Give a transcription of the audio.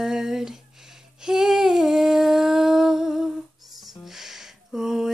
Hills.